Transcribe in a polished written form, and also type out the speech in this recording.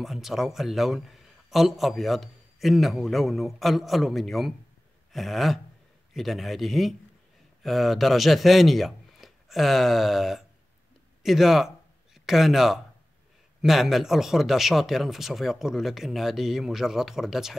أن تروا اللون الأبيض، إنه لون الألومنيوم. إذا هذه درجة ثانية. إذا كان معمل الخردة شاطرا فسوف يقول لك أن هذه مجرد خردة.